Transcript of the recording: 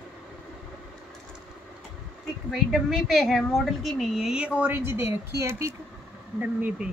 Pick भाई dummy पे है, मॉडल की नहीं है। ये ऑरेंज दे रखी है पिक डम्मी पे।